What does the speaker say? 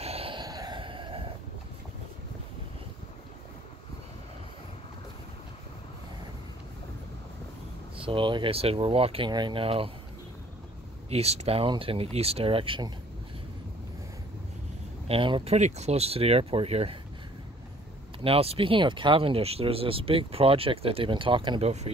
So like I said, we're walking right now eastbound in the east direction. And we're pretty close to the airport here. Now, speaking of Cavendish, there's this big project that they've been talking about for